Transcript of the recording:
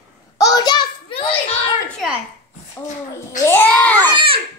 Oh, that's really hard. Try. Oh, yeah.